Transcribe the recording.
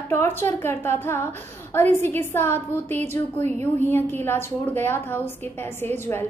Torture करता था और इसी के साथ वो तेजू को यूं ही अकेला छोड़ गया था, उसके पैसे, ज्वेलरी।